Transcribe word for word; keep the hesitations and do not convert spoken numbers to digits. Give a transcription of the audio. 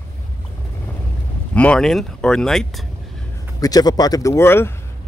Morning or night, whichever part of the world.